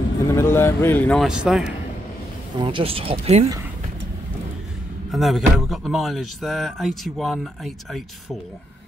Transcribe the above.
In the middle there, really nice though. And I'll just hop in. And there we go, we've got the mileage there, 81,884.